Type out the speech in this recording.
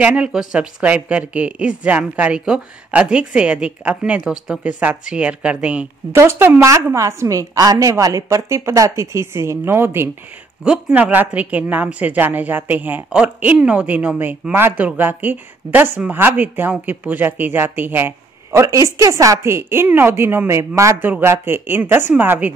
Channel को subscribe करके इस जानकारी को अधिक से अधिक अपने दोस्तों के साथ शेयर कर दें। दोस्तों, माघ मास में आने वाली प्रतिपदा तिथि से 9 दिन गुप्त नवरात्रि के नाम से जाने जाते हैं और इन 9 दिनों में माँ दुर्गा की 10 महाविद्याओं की पूजा की जाती है। और इसके साथ ही इन 9 दिनों में माँ दुर्गा के इन 10 महाविद्याओं।